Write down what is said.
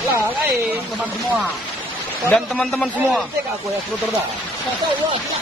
Teman semua. Dan teman-teman semua.